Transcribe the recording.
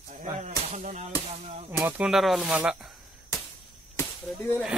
మొత్తుకుంటారు వాళ్ళు మళ్ళా.